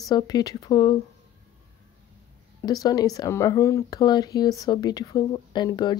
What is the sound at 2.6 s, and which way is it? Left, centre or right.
Speech, centre.